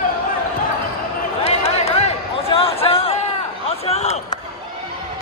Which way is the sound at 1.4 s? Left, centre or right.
Left.